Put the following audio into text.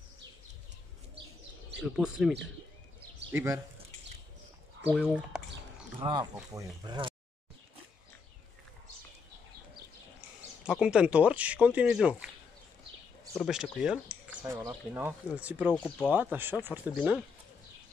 Și îl poți trimite. Liber. Puiu. Bravo, Puiu, bravo. Acum te întorci și continui din nou. Vorbește cu el. Stai, Olaf, din nou. Îl ții preocupat, așa, foarte bine.